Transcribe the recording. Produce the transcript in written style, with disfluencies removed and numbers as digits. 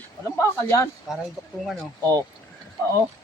Walang bakal yan. Parang duktungan, oh. Oo. Oo.